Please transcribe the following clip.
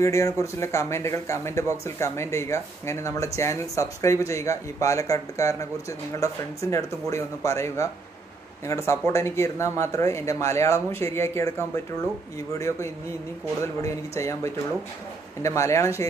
വീഡിയോനെ കുറിച്ചുള്ള കമൻറ്റുകൾ കമൻറ്റ് ബോക്സിൽ കമൻറ്റ് ചെയ്യുക. അങ്ങനെ നമ്മുടെ ചാനൽ സബ്സ്ക്രൈബ് ചെയ്യുക. ഈ പാലക്കാട്ടുകാരനെ കുറിച്ച് നിങ്ങളുടെ ഫ്രണ്ട്സിന്റെ അടുത്തും കൂടി ഒന്ന് പറയുക. നിങ്ങളുടെ സപ്പോർട്ട് എനിക്ക് ഇരുന്നാൽ മാത്രമേ എന്റെ മലയാളവും ശരിയാക്കി എടുക്കാൻ പറ്റുള്ളൂ. ഈ വീഡിയോക്ക് ഇനിയും കൂടുതൽ വീഡിയോ എനിക്ക് ചെയ്യാൻ പറ്റുള്ളൂ. എന്റെ മലയാളം ശരി.